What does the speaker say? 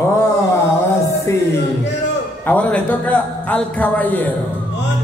Oh, ahora sí. Ahora le toca al caballero.